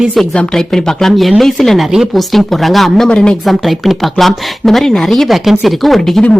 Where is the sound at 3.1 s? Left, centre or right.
Left.